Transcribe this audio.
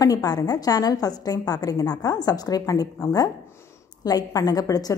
பண்ணி பாருங்கள். Channel first time பார்க்குறீங்கனாக்கா subscribe பண்ணிக்கோங்க, லைக் பண்ணுங்கள். பிடிச்சிருந்தா.